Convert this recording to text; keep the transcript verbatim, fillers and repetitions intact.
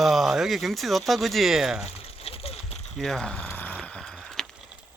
야, 여기 경치 좋다, 그지? 이야.